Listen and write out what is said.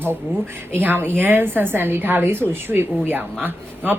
ဟုတ်ဘူး။အရောင်အရမ်းဆန်းဆန်းလေးဒါလေးဆိုရွှေအိုးရောင်ပါနော်။